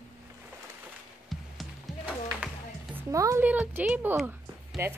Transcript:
Small little table. Let's